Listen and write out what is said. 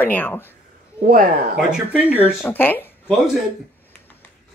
Now. Wow. Watch your fingers. Okay. Close it.